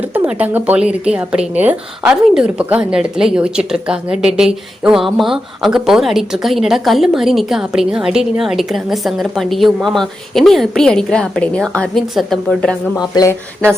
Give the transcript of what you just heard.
நிறுத்த மாட்டாங்க போல இருக்கே அப்படின்னு அரவிந்த் ஒரு பக்கம் அந்த இடத்துல யோசிச்சுட்டு இருக்காங்க. டெடே உன் அம்மா அங்க போராடிட்டு இருக்கா, என்னடா கல்லு மாதிரி நிக்கா அப்படின்னு அடிடினா அடிக்கிறாங்க சங்கரபாண்டியோ. மாமா என்ன எப்படி அடிக்கிற அப்படின்னு அரவிந்த் சத்தம் போடுறாங்க. மாப்பிள்ளை நான்